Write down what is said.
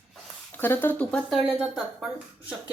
खरं तर तुपात तळले जातात, पण शक्य.